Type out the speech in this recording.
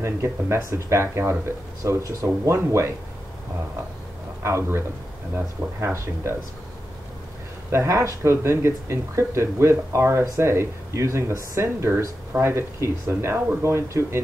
Then get the message back out of it. So it's just a one-way algorithm, and that's what hashing does. The hash code then gets encrypted with RSA using the sender's private key. So now we're going to